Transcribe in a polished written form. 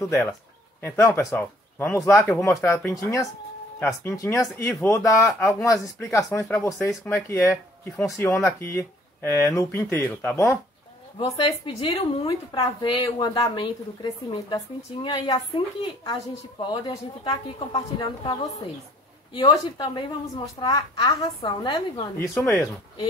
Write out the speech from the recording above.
Delas. Então, pessoal, vamos lá que eu vou mostrar as pintinhas e vou dar algumas explicações para vocês como é que funciona aqui no pinteiro, tá bom? Vocês pediram muito para ver o andamento do crescimento das pintinhas e assim que a gente pode, a gente tá aqui compartilhando para vocês. E hoje também vamos mostrar a ração, né, Livânio? Isso mesmo.